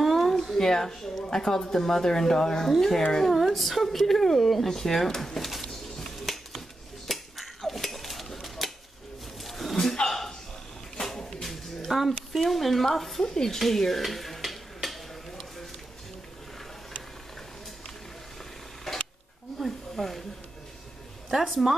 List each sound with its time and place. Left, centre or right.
0.0 s a sound: centre
0.6 s a woman's voice: centre
2.6 s a woman's voice: centre
3.0 s speech: centre
3.3 s a woman's voice: centre
5.6 s finger snapping: centre
7.1 s cutlery: centre
9.4 s a sound: centre
12.4 s speech: centre
13.2 s a woman's voice: centre
13.6 s stir: centre
18.9 s a sound: centre
19.6 s snake: centre
21.3 s speech: centre